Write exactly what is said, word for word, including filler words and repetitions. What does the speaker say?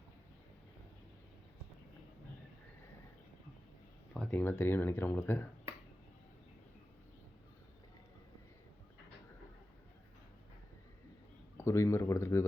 பார்த்தீங்கன்னா தெரியும்னு நினைக்கிறேன் உங்களுக்கு. குருவி மாதிரி படுத்துருக்குது.